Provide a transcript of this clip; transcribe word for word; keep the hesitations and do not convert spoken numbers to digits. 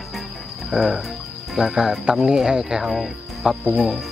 เออแล้วก็ตำหนิให้แถวปรับปรุง